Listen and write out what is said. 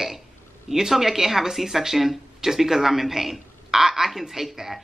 You told me I can't have a C-section just because I'm in pain. I can take that.